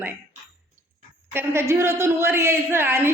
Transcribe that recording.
नाही, कारण का झिरोतून वर यायचं आणि.